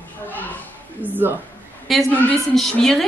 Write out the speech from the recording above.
So. Ist nur ein bisschen schwierig.